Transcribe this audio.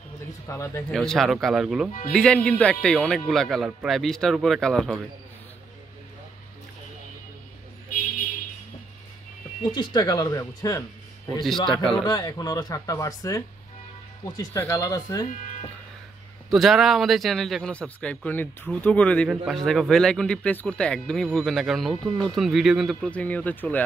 কিছু কালার দেখা হচ্ছে আরো কালারগুলো, ডিজাইন কিন্তু একটাই, অনেকগুলা কালার, প্রায় 20টার উপরে কালার হবে। 25টা কালার ভাইয়া, বুঝছেন? 25টা কালার, এখন আরো 7টা বাড়ছে, 25টা কালার আছে। তো যারা আমাদের চ্যানেলটি এখনো সাবস্ক্রাইব করেনি দ্রুত করে দিবেন, পাশে থাকা বেল আইকনটি প্রেস করতে একদমই ভুলবেন না, কারণ নতুন নতুন ভিডিও কিন্তু প্রতিনিয়ত চলে।